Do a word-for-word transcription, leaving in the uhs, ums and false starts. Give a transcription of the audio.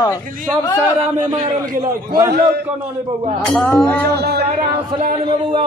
सब सारा में मारल गेलै, कोई लौट के न ले बौआ। सारा असलान में बौआ।